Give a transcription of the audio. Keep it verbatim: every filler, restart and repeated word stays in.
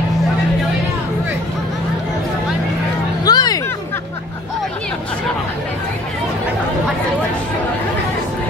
Lou! Oh, yeah.